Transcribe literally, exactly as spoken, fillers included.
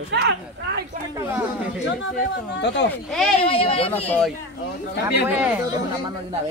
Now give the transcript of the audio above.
Ay, guácala. Yo no veo nada. Toto. Ey, yo no soy. También. Es una mano de una vez.